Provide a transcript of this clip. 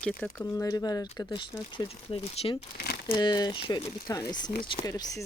Takımları var arkadaşlar çocuklar için. Şöyle bir tanesini çıkarıp size.